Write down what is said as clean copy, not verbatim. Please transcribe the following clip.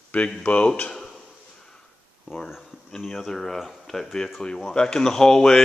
Big boat or any other type vehicle you want. Back in the hallway,